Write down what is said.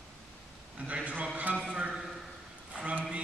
And I draw comfort from